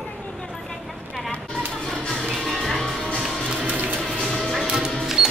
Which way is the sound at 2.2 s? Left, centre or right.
Centre.